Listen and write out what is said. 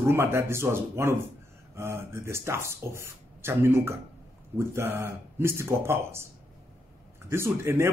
Rumored that this was one of the staffs of Chaminuka with mystical powers. This would enable